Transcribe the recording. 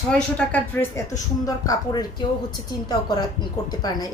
600 টাকার ড্রেস এত সুন্দর কাপড়ের কেউ হচ্ছে চিন্তাও করতে পারে না।